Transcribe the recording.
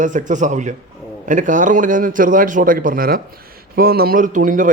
Success ആവില്ല. അതിന്റെ കാരണം കൊണ്ട് ഞാൻ ചെറുതായിട്ട് ഷോർട്ടാക്കി പറഞ്ഞുതരാം. ഇപ്പോൾ നമ്മളൊരു തുണിന്റെ.